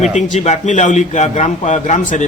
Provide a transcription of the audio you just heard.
मिटिंगची बातमी लावली ग्रामसभे.